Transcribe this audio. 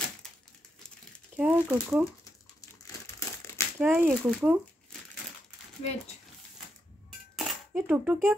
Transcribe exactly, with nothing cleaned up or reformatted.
क्या है कोको? क्या है ये कोको? वेट। ये टुक टुक क्या?